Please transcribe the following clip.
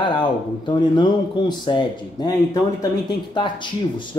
algo, então ele não concede, né? Então ele também tem que estar ativo. Se